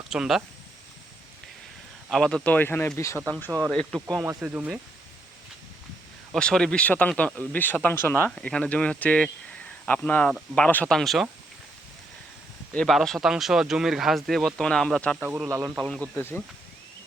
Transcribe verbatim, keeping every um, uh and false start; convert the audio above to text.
চন্ডা। আপাতত এখানে বিশ শতাংশ একটু কম আছে জমি। ও সরি, বিশ শতাংশ, বিশ শতাংশ না, এখানে জমি হচ্ছে আপনার বারো শতাংশ। এই বারো শতাংশ জমির ঘাস দিয়ে বর্তমানে আমরা চারটা গরু লালন পালন করতেছি।